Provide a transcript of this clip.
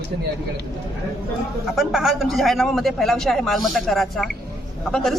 या ठिकाणी. आपण पाहाल, तुमच्या जाहीरनाम्यामध्ये पहिला विषय आहे मालमत्ता कराचा. आपण कधीच.